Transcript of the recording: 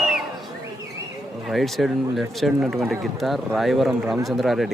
Right side left side ఉన్నటువంటి గిత్త రాయవరం రామచంద్రారెడ్డి.